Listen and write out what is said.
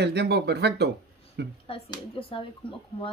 El tiempo perfecto. Así es, Dios sabe cómo acomodar.